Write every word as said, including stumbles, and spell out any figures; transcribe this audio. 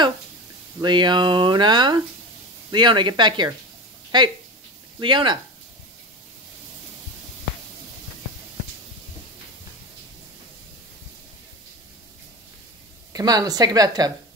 Leona. Leona, get back here. Hey, Leona. Come on, let's take a bathtub.